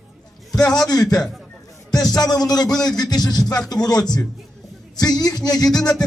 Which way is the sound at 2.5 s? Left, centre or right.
Left.